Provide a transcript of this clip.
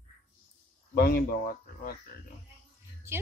Bangi ba water water daw.